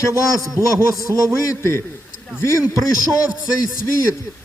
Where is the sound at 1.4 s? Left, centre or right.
Left.